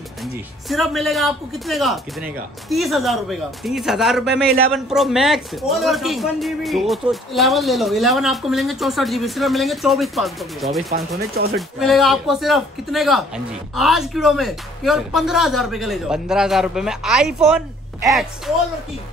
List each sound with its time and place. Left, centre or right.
0.7 s a man's voice: centre
11.1 s speech: right
11.5 s a man's voice: centre